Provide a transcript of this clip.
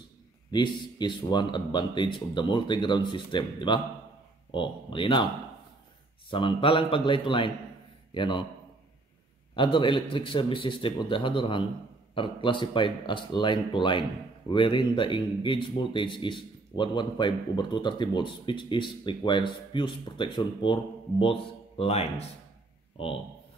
This is one advantage of the multi-ground system, di ba? Oh, malinaw. Samantalang pag line to line, yan o, other electric service system on the other hand are classified as line to line, wherein the engaged voltage is 115 over 230 volts, which is requires fuse protection for both lines. Oh.